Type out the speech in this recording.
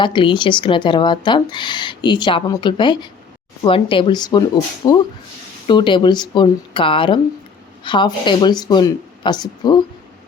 Clean చేసుకున్న తర్వాత ఈ చేప ముక్కలపై 1 టేబుల్ స్పూన్ ఉప్పు, 2 టేబుల్ స్పూన్ కారం, half table spoon పసుపు.